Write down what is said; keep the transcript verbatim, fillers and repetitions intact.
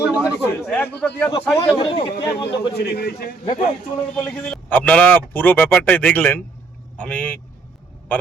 আপনারা পুরো ব্যাপারটাই দেখলেন। আমি।